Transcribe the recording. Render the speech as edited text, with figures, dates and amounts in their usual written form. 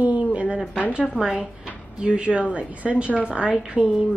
And then a bunch of my usual like essentials, eye cream,